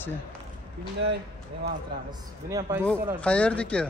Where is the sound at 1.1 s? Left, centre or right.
Right.